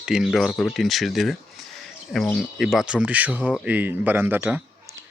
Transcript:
Tin ব্যবহার করবে, tin sheet দেবে। এবং এই বাথরুমটি সহ এই বারান্দাটা।